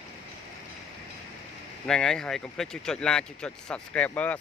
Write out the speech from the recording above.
ហ្នឹងហើយ ហើយកុំភ្លេចជួយចុច like ជួយចុច Subscriber។